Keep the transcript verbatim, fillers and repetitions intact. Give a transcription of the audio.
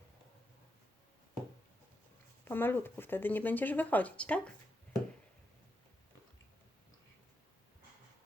Pomalutku, wtedy nie będziesz wychodzić, tak?